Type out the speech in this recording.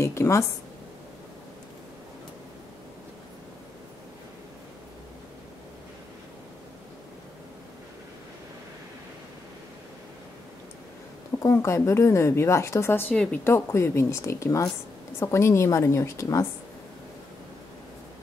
いきます。今回ブルーの指は人差し指と小指にしていきます。そこに202を引きます。